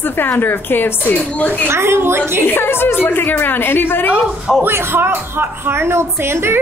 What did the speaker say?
The founder of KFC. She's looking. I'm looking. Yeah, she's looking around. Anybody? Oh, wait, Arnold Sanders?